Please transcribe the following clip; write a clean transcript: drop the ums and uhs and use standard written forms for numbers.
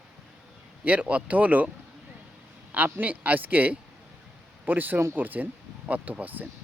এর অর্থ হলো আপনি আজকে পরিশ্রম করছেন, অর্থ পাচ্ছেন।